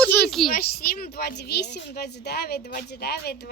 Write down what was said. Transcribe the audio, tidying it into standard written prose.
Які? 27, 28, 29, 29.